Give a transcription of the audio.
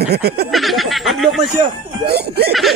Hadlok man siya.